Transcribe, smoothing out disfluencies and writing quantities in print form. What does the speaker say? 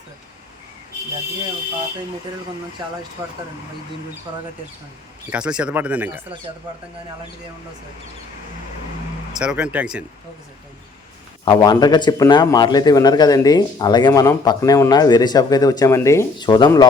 అందుకే పాత మెటీరియల్ కొంతమంది చాలా ఇష్టపడతారండి. మరి దీని గురించి త్వరగా తెలుసుకోండి. ఇంకా అసలు చేతపడుతుంది ఇంకా. అసలు చేతపడతాం కానీ అలాంటిది ఏమి ఉండవు సార్. సరే, ఓకే, thanks అండి. Okay sir, thank you. ఆ ఓనర్ గారు చెప్పిన మాటలైతే విన్నారు కదండి. అలాగే మనం పక్కనే ఉన్న వేరే షాప్కి అయితే వచ్చామండి. చూద్దాం.